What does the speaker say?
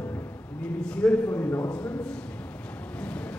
You may be seated for the announcements.